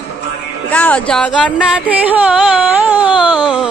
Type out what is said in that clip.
ଗାଅ ଜଗନ୍ନାଥେ ହୋ।